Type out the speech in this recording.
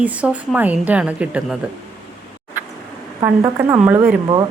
Piece of മൈൻഡാണ് കിട്ടുന്നത്. പണ്ടൊക്കെ നമ്മൾ വരുമ്പോൾ